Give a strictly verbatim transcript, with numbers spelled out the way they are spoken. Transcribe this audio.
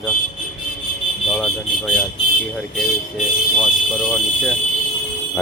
તળાજાની ભાઈ આ ચેહર કેવી છે, મોજ કરવાની છે.